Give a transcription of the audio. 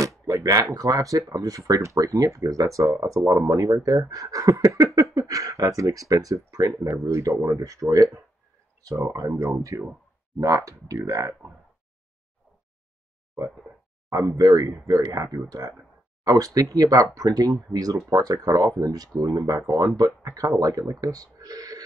like that and collapse it. I'm just afraid of breaking it because that's a lot of money right there. That's an expensive print, and I really don't want to destroy it. So I'm going to not do that. But I'm very, very happy with that. I was thinking about printing these little parts I cut off and then just gluing them back on, but I kind of like it like this.